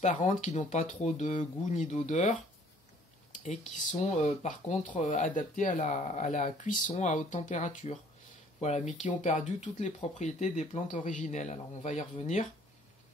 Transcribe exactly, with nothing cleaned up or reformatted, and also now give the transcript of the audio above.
Transparentes, qui n'ont pas trop de goût ni d'odeur et qui sont euh, par contre euh, adaptées à la, à la cuisson à haute température. Voilà, mais qui ont perdu toutes les propriétés des plantes originelles. Alors on va y revenir.